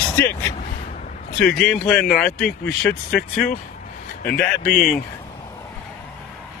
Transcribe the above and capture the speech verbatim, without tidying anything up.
Stick to the game plan that I think we should stick to, and that being